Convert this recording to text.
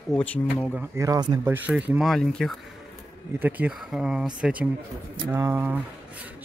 Очень много. И разных больших, и маленьких. И таких с этим.